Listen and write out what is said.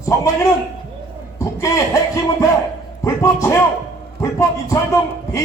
선관위는 국회의 해킹 은폐, 불법 채용, 불법 입찰 등.